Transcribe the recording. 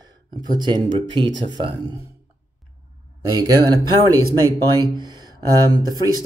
and put in RepeaterPhone. There you go. And apparently it's made by the